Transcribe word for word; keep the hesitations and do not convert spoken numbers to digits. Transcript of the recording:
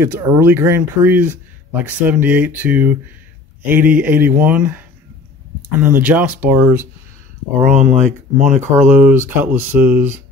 It's early Grand Prix, like seventy-eight to eighty, eighty-one. And then the Joust bars are on like Monte Carlos, Cutlasses.